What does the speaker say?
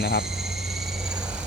นะครับ